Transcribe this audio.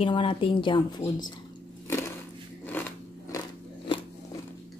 Ginawa natin junk foods.